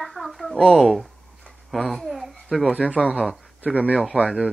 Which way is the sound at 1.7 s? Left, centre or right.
Centre.